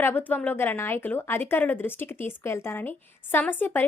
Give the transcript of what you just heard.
ప్రభుత్వంలో గల నాయకులు, అధికారుల దృష్టికి తీసుకువెళ్తానని, సమస్య.